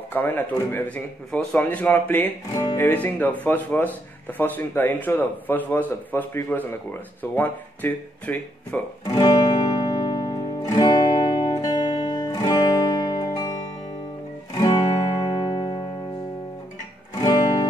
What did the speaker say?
Comment, I told you everything before, so I'm just gonna play everything, the first verse, the intro, the first verse, the first pre-chorus and the chorus. So 1, 2, 3, 4.